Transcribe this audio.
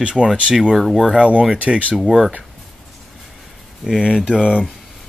Just want to see how long it takes to work. And